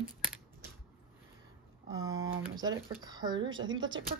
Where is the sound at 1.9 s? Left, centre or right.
Centre.